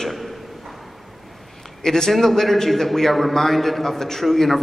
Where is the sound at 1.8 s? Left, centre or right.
Centre.